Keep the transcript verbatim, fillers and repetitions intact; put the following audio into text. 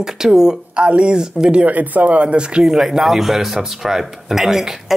To Ali's video, it's somewhere on the screen right now. And you better subscribe and, like. and You,